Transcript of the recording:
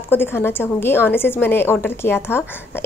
आपको दिखाना चाहूँगी। ऑनेसिस मैंने ऑर्डर किया था।